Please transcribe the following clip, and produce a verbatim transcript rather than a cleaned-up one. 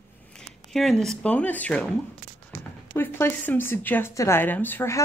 Here in this bonus room, we've placed some suggested items for how